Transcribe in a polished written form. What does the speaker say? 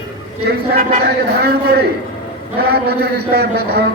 সেই ইসলাম পতাকাকে ধারণ করে গোলাপগঞ্জের ইসলাম ধারণ।